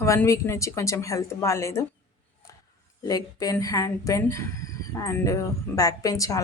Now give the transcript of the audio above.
1 week నుంచి కొంచెం health బాగాలేదు. Leg pain, hand pain and back pain చాలా.